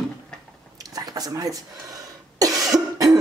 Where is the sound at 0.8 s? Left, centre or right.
Right.